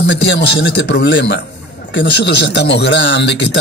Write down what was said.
Metíamos en este problema, que nosotros ya estamos grandes, que